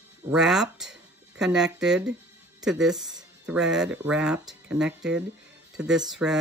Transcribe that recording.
Wrapped, connected to this thread, wrapped, connected to this thread.